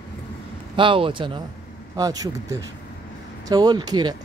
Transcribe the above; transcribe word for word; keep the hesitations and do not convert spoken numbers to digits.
ها هو تانا، ها تشوف قداش تا هو الكراء.